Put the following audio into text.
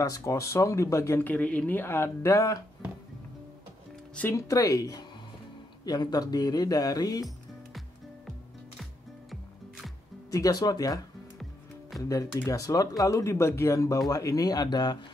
Kosong. Di bagian kiri ini ada SIM tray yang terdiri dari 3 slot ya. Terdiri dari 3 slot. Lalu di bagian bawah ini ada